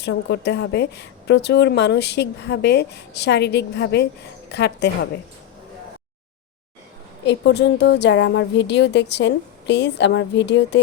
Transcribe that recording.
করতে হবে, প্রচুর মানসিকভাবে শারীরিকভাবে খাটতে হবে। এই পর্যন্ত যারা আমার ভিডিও দেখছেন, প্লিজ আমার ভিডিওতে।